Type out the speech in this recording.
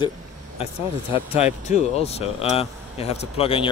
I thought it had Type 2 also. You have to plug in your